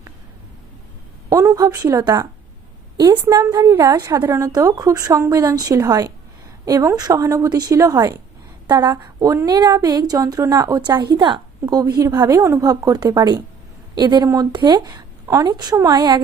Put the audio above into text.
অনুভবশীলতা। S নামধারীরা সাধারণত খুব সংবেদনশীল হয় এবং সহানুভূতিশীলও হয়। তারা অন্যের আবেগ, যন্ত্রণা ও চাহিদা গভীরভাবে অনুভব করতে পারে। এদের মধ্যে অনেক সময় এক